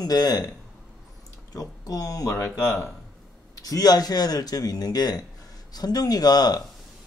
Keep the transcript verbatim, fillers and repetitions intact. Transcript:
근데 조금 뭐랄까 주의하셔야 될 점이 있는 게, 선정리가.